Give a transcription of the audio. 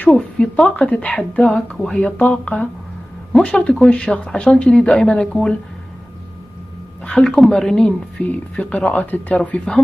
شوف، في طاقة تتحداك، وهي طاقة مو شرط يكون شخص، عشان كذي دائما أقول خلكم مرنين في قراءات التارو، في فهم.